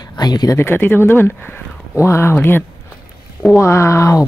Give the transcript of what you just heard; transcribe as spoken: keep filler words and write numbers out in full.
Ayo kita dekati teman-teman. Wow, lihat. Wow.